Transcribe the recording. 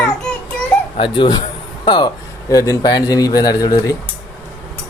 అది చూడు, దీని ప్యాంట్ చినిగిపోయింది అటు చూడు.